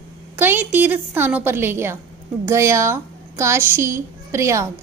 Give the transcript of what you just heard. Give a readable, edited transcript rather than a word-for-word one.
कई तीर्थ स्थानों पर ले गया, गया, काशी, प्रयाग।